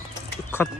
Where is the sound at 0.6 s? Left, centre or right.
Centre.